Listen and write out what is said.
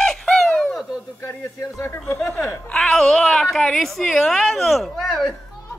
Calma, tô acariciando sua irmã. Ah, ô, acariciando? Ué, mas...